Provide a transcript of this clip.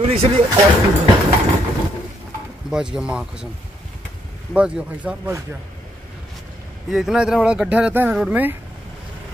इसलिए और बच गया, माँ कसम बच गया भाई साहब, बच गया। ये इतना इतना बड़ा गड्ढा रहता है ना रोड में।